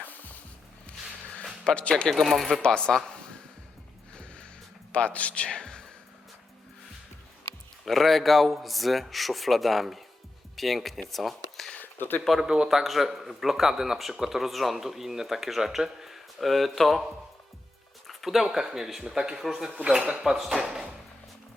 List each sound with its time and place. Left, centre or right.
0.1 s music: left
1.6 s speech: left
2.0 s speech: centre
2.6 s speech: centre
4.9 s speech: left
7.9 s speech: centre
11.1 s a sound: centre
11.8 s a sound: left
12.4 s speech: centre
12.6 s speech: centre
18.1 s a sound: centre
18.4 s speech: centre